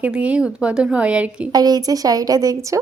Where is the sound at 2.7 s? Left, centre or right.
Right.